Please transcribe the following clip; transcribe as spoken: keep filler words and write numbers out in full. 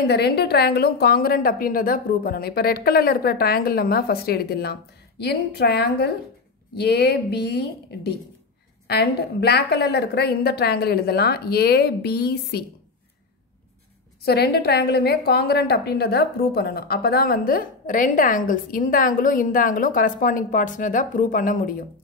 இந்த ரெண்டு ட்ரையாங்கிளும் காங்கிரண்ட் அப்படின்றத ப்ரூவ் பண்ணணும். இப்போ ரெட் கலரில் இருக்கிற ட்ரையாங்கிள் நம்ம ஃபர்ஸ்ட் எழுதிடலாம். In triangle A B D and black கலரில் இருக்கிற இந்த ட்ரையாங்கிள் எழுதலாம் ஏபிசி. ஸோ ரெண்டு ட்ரையாங்கிளுமே காங்கிரண்ட் அப்படின்றத ப்ரூவ் பண்ணணும். அப்போ தான் வந்து ரெண்டு ஆங்கிள்ஸ், இந்த ஆங்கிளும் இந்த ஆங்கிளும் கரஸ்பாண்டிங் பார்ட்ஸ்ன்றதை ப்ரூவ் பண்ண முடியும்.